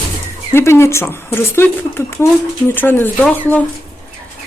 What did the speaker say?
Ніби нічого. Ростуть пу-пу-пу, нічого не здохло.